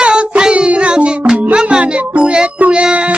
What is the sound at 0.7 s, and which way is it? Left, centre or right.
Music, right.